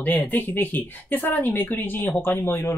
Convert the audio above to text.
で、ぜひぜひ。で、さらにメクリジン他にもいろいろ。